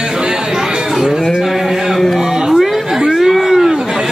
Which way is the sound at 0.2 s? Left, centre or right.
Right.